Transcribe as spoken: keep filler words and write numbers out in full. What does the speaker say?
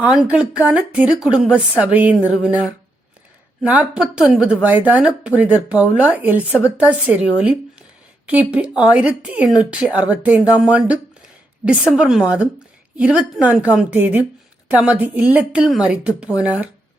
ஆண்களுக்கான திருக்குடும்ப சபையை நிறுவினார். நாற்பத்தொன்பது வயதான புனிதர் பவுலா எலிசபெத்தா செரியோலி கிபி ஆயிரத்தி எண்ணூற்றி அறுபத்தைந்தாம் ஆண்டு டிசம்பர் மாதம் இருபத்தி நான்காம் தேதி தமது இல்லத்தில் மரித்து போனார்.